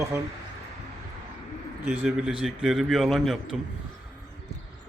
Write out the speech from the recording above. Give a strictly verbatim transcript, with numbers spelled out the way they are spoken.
Bakın, gezebilecekleri bir alan yaptım.